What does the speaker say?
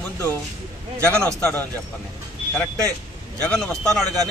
ముందు జగన్ వస్తాడు అని చెప్పని. కరెక్టే, జగన్ వస్తాడు కానీ.